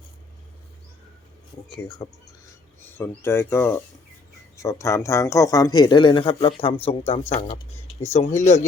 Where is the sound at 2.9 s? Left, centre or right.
Centre; by 8.6 s left.